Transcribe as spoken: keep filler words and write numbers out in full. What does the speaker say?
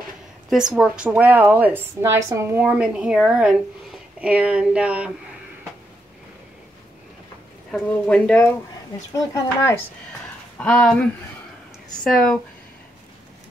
This works well. It's nice and warm in here, and, and uh, has a little window. It's really kind of nice. Um, so.